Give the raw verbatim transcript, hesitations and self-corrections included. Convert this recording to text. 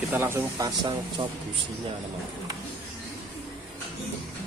Kita langsung pasang cop businya teman-teman.